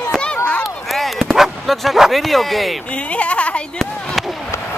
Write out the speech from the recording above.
Looks like a video game. Yeah, I know.